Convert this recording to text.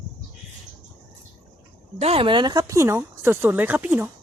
ได้มาแล้วนะครับพี่น้อง สดๆเลยครับพี่น้อง